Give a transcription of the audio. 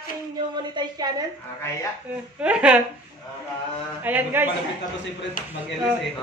Ating new monetized channel. Nakakaya. Ayan guys. Malapit na to si Fred mag-elis eh.